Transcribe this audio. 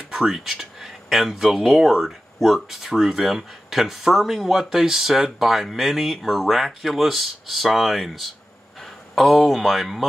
Preached, and the Lord worked through them, confirming what they said by many miraculous signs. Oh, my